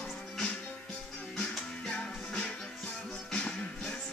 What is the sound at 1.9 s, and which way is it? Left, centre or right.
Music, centre.